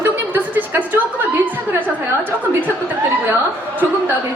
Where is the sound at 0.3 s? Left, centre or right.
Right.